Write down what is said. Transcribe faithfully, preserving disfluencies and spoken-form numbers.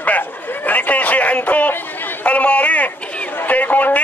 اللي كيجي عنده المريض كيقول.